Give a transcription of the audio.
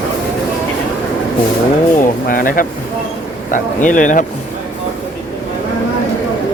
โอ้โหมาเลยครับ ตักอย่างนี้เลยนะครับ